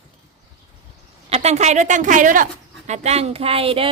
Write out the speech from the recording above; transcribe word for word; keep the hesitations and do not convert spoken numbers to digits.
อ่ะตั้งไข่ด้วยตั้งไข่ด้วยเด้ออ่ะตั้งไข่เด้อ.